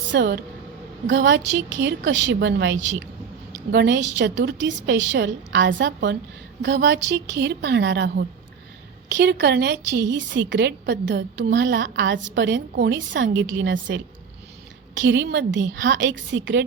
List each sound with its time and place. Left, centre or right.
0.1 s a woman's voice: right